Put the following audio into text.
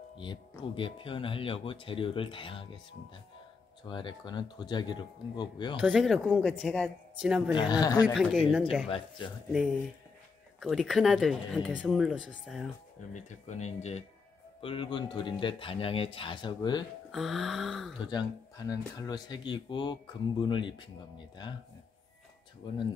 예쁘게 표현하려고 재료를 다양하게 했습니다. 저 아래 거는 도자기를 꾼 거고요. 도자기를 구운 거 제가 지난번에 하나 구입한 게 있는데. 맞죠. 네. 그 우리 큰아들한테 선물로 줬어요. 요 밑에 거는 이제 붉은 돌인데 단양의 자석을 도장 파는 칼로 새기고 금분을 입힌 겁니다. 저거는.